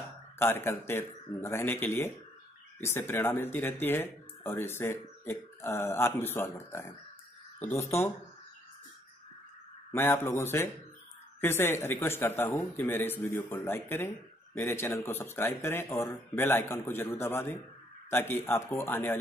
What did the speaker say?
कार्य करते रहने के लिए इससे प्रेरणा मिलती रहती है और इससे एक आत्मविश्वास बढ़ता है। तो दोस्तों, मैं आप लोगों से फिर से रिक्वेस्ट करता हूं कि मेरे इस वीडियो को लाइक करें, मेरे चैनल को सब्सक्राइब करें और बेल आइकन को जरूर दबा दें ताकि आपको आने वाली।